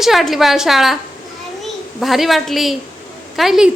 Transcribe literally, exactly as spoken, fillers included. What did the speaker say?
कशी वाटली बाळा शाळा? भारी वाटली. काय लिहित?